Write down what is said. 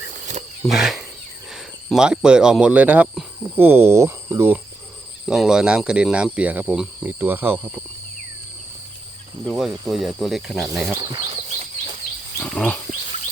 ไม้เปิดออกหมดเลยนะครับโอ้โห ดู ร่องรอยน้ำกระเด็นน้ำเปียกครับผมมีตัวเข้าครับผม ดูว่าตัวใหญ่ตัวเล็กขนาดไหนครับ